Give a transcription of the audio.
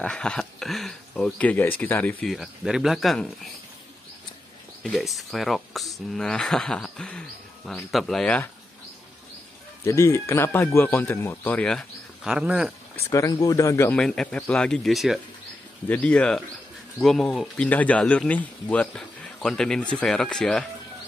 Oke guys, kita review ya dari belakang. Ini guys, Verox. Nah, mantap lah ya. Jadi kenapa gua konten motor ya? Karena sekarang gua udah agak main FF lagi guys ya. Jadi ya gua mau pindah jalur nih buat kontenin si Verox ya.